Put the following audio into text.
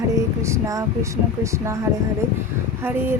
Hare Krishna Krishna Krishna Hare Hare, Hare.